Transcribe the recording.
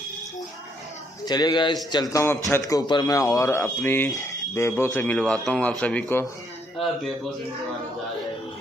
चलिए गाइस, चलता हूँ अब छत के ऊपर मैं और अपनी बेबो से मिलवाता हूँ आप सभी को। बेबो से मिलवाने जा रहे हैं।